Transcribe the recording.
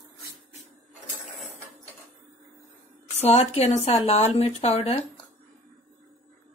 स्वाद के अनुसार लाल मिर्च पाउडर।